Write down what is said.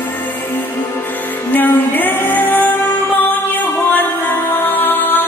Nàng đem bao nhiêu hoa.